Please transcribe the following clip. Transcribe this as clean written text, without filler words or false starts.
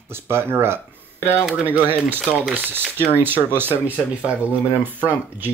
Let's button her up. Now we're gonna go ahead and install this steering servo 7075 aluminum from